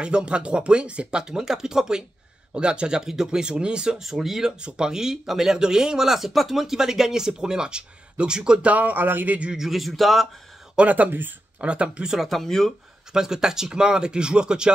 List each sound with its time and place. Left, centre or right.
0.0 s speech: right
1.2 s speech: centre
4.0 s speech: centre
8.6 s speech: right
9.7 s speech: centre
11.1 s speech: right
11.6 s speech: right
12.3 s speech: centre
13.1 s speech: centre